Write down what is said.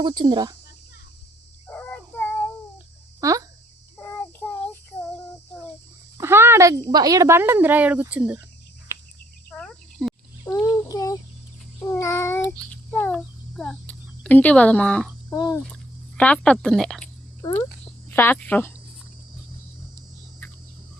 కూర్చుందిరా. ఆడ ఈడ బండ ఉందిరా, ఈడ కూర్చుంది. ఇంటికి పోదామా? ట్రాక్టర్ వస్తుంది, ట్రాక్టర్.